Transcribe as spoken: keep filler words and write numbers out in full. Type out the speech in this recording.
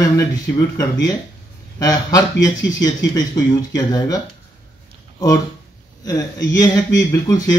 हमने डिस्ट्रीब्यूट कर दिए। हर P H C C H C पे इसको यूज किया जाएगा और ये है कि बिल्कुल सेफ।